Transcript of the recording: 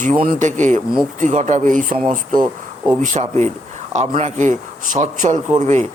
জীবন থেকে মুক্তি ঘটাবে এই সমস্ত অভিশাপের, আপনাকে সচ্ছল করবে।